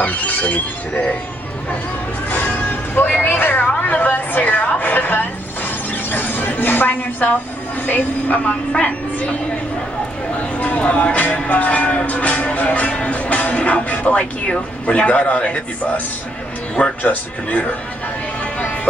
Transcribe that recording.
Come to save you today. Well, you're either on the bus or you're off the bus. You find yourself safe among friends. You know, people like you. When you got on a hippie bus, you weren't just a commuter.